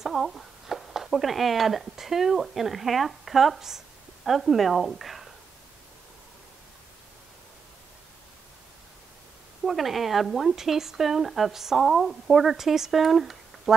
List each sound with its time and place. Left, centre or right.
0.0 s speech: centre
9.7 s speech: centre